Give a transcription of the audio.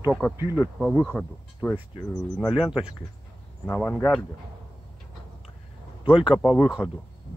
Только пилят по выходу, то есть на ленточке, на авангарде, только по выходу.